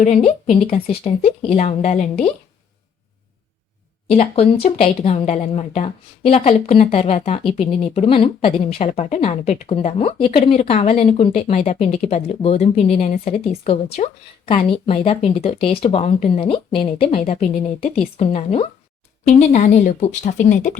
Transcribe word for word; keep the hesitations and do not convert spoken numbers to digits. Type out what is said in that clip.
చూడండి, పిండి కన్సిస్టెన్సీ ఇలా ఉండాలండి. ఇలా కొంచెం టైట్గా ఉండాలన్నమాట. ఇలా కలుపుకున్న తర్వాత ఈ పిండిని ఇప్పుడు మనం పది నిమిషాల పాటు నానబెట్టుకుందాము. ఇక్కడ మీరు కావాలనుకుంటే మైదా పిండికి బదులు గోధుమ పిండినైనా సరే తీసుకోవచ్చు. కానీ మైదా పిండితో టేస్ట్ బాగుంటుందని నేనైతే మైదా పిండిని అయితే తీసుకున్నాను. పిండి నానేలోపు స్టఫింగ్ అయితే.